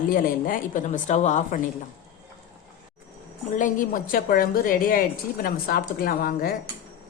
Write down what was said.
மல்லி இலை இல்லை. இப்போ நம்ம ஸ்டவ் ஆஃப் பண்ணிடலாம். முள்ளங்கி மொச்சை குழம்பு ரெடி ஆயிடுச்சு. இப்போ நம்ம சாப்பிட்டுக்கலாம் வாங்க.